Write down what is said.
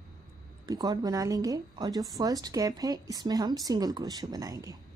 Picot बना लेंगे और जो फर्स्ट कैप है इसमें हम सिंगल क्रोशिया बनाएंगे।